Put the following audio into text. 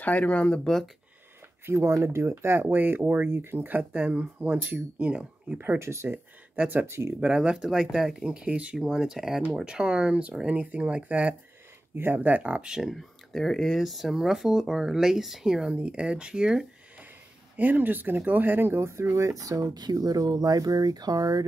Tie it around the book if you want to do it that way, or you can cut them once you purchase it. That's up to you. But I left it like that in case you wanted to add more charms or anything like that. You have that option. There is some ruffle or lace here on the edge here. And I'm just going to go ahead and go through it. So cute little library card.